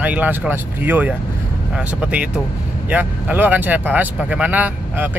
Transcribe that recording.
Ayla sekelas Brio ya. Nah, seperti itu ya. Lalu akan saya bahas bagaimana.